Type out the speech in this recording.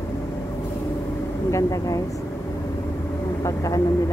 Ang ganda, guys. Ang pagkaano nila.